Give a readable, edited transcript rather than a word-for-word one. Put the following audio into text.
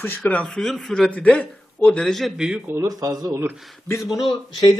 Fışkıran suyun sürati de o derece büyük olur, fazla olur. Biz bunu şeyde